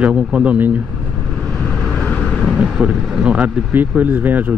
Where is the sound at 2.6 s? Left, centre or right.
Centre.